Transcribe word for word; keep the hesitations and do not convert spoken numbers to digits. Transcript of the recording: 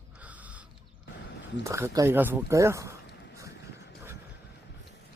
좀 더 가까이 가서 볼까요?